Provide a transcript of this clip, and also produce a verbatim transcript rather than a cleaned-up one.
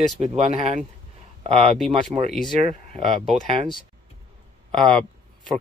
This with one hand, uh, be much more easier, uh, both hands. Uh, for